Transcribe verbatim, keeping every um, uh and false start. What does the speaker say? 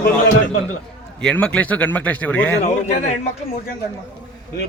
ಹೆಣ್ಮಕ್ಳು ಎಷ್ಟು, ಗಂಡು ಮಕ್ಳು ಎಷ್ಟು ಇವ್ರಿಗೆ? ಮೂರು ಜನ ಹೆಣ್ಮಕ್ಳು, ಮೂರು ಜನ ಗಂಡು ಮಕ್ಳು.